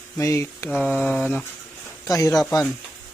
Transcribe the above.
May kahirapan.